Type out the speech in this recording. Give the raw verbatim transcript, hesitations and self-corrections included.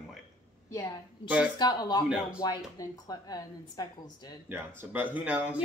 White. Yeah, and But she's got a lot more knows? white than Cle- uh, than Speckles did. Yeah, so but who knows?